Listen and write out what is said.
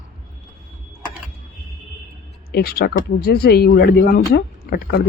Extra કપડું જે છે એ ઉડાડી દેવાનું છે, કટ કરી.